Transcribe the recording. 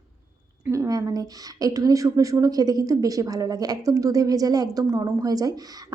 মানে একটুখানি শুকনো শুকনো খেতে কিন্তু বেশি ভালো লাগে। একদম দুধে ভেজালে একদম নরম হয়ে যায়।